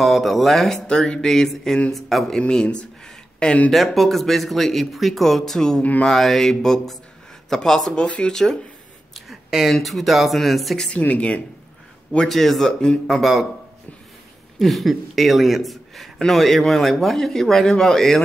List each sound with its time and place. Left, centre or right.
0.0 s speech: centre
0.9 s speech: centre
2.2 s speech: centre
3.7 s speech: centre
5.8 s speech: left
6.0 s speech: centre
7.9 s speech: centre
9.1 s a sound: centre
9.7 s speech: centre
10.9 s speech: left
12.3 s speech: centre
14.6 s speech: centre